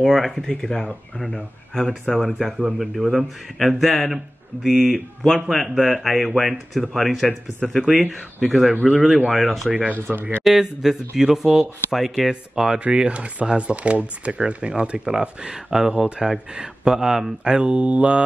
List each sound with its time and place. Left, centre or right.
0.0 s speech: centre
9.7 s speech: right
10.4 s speech: centre; by 18.2 s right